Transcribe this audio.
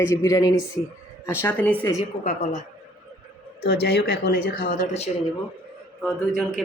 এই যে বিরিয়ানি নিচ্ছি, আর সাথে নিচ্ছি এই যে কোকা কোলা। তো যাই হোক, এখন এই যে খাওয়া দাওয়াটা সেরে নেব। তো দুইজনকে।